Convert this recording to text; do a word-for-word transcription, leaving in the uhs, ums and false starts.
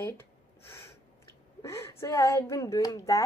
So yeah, I had been doing that.